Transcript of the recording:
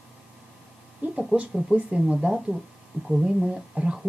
І також прописуємо дату, коли ми рахуємо.